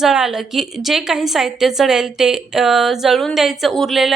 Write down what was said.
जळालं की जे काही साहित्य जळेल ते जळून द्यायचं, उरलेलं.